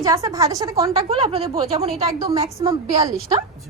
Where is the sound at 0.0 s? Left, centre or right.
Centre.